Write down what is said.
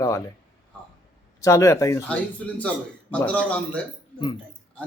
आले. हा. चालू आहे आता इन्सुलिन? हा, इन्सुलिन चालू आहे, 15वर आणलंय.